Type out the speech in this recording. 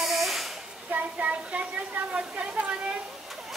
機関車、機関士の人もお疲れ様です。